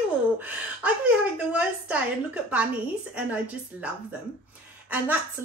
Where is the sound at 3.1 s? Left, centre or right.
Centre.